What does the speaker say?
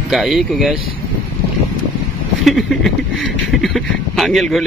Gak iku, guys. Angel golek.